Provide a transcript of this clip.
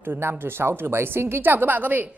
-5, -6, -7. Xin kính chào các bạn quý vị.